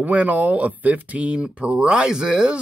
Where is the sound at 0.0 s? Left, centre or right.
Right.